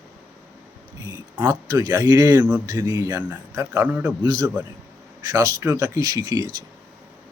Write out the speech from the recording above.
এই আত্মজাহিরের মধ্যে দিয়ে যান না, তার কারণ ওটা বুঝতে পারেন, শাস্ত্র তাকে শিখিয়েছে।